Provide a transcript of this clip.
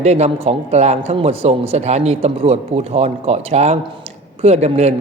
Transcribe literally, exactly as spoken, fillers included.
ได้นำของกลางทั้งหมดส่งสถานีตำรวจภูธรเกาะช้าง เพื่อดำเนิน